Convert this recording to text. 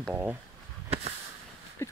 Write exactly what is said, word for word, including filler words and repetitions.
Ball.